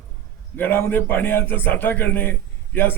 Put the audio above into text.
घरामध्ये पाण्याचा साठा करणे या.